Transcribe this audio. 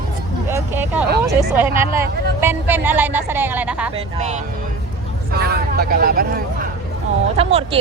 โอเคค่ะ โอ้สวยๆทั้งนั้นเลย เป็นอะไรนะแสดงอะไรนะคะ เป็น ตะกาลาบ้านไทย โอ้ทั้งหมดกี่